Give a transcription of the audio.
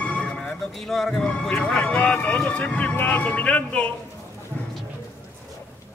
Dominando kilos ahora que vamos Siempre igual, nosotros siempre igual, dominando.